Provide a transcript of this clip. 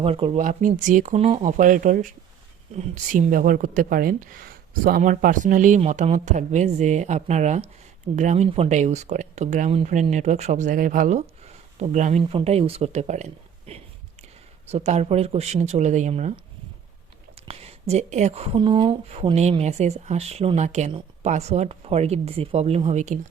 ব্যবহার করব। আপনি যে কোনো অপারেটর সিম ব্যবহার করতে পারেন। সো আমার পার্সোনালি মতামত থাকবে যে আপনারা গ্রামীণ ফোনটা ইউজ করেন। তো গ্রামীণ ফোনের নেটওয়ার্ক সব জায়গায় ভালো, তো গ্রামীণ ফোনটা ইউজ করতে পারেন। সো তারপরের কোশ্চেনে চলে যাই আমরা, যে এখনও ফোনে মেসেজ আসলো না কেন, পাসওয়ার্ড ফরগেট দিছি, প্রবলেম হবে কি না?